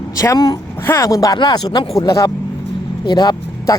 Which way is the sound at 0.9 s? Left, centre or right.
Left.